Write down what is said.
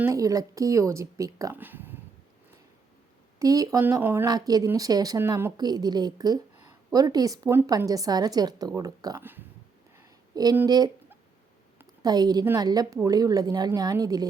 ഇളക്കി യോജിപ്പിക്കാം. തീ ഒന്ന് ഓണാക്കിയതിന് ശേഷം നമുക്ക് ഇതിലേക്ക് 1 ടീസ്പൂൺ പഞ്ചസാര ചേർത്ത് കൊടുക്കാം. എന്റെ തൈരിന് നല്ല പുളിയുള്ളതിനാൽ ഞാൻ ഇതിലേക്ക്